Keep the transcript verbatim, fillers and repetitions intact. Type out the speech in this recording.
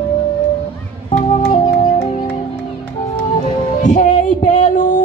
Hei Belu.